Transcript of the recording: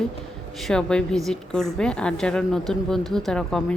সবাই ভিজিট করবে। আর যারা নতুন বন্ধু তারা কমেন্ট।